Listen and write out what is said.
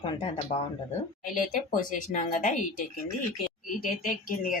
ఉంటే అంత బాగుండదు. ఆయిల్ అయితే పోసేసినాం కదా, హీట్ ఎక్కింది. హీట్ అయితే ఎక్కింది.